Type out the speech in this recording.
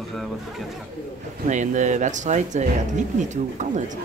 Wat verkeerd gaat. Nee, in de wedstrijd, het liep niet. Hoe kan het?